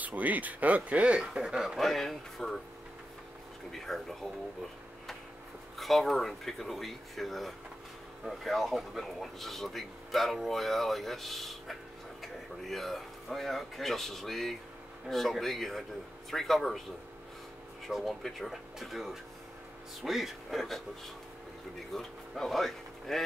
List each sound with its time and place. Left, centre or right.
0.0 s speech: right
1.4 s speech: centre
3.7 s speech: centre
5.8 s speech: centre
17.8 s speech: centre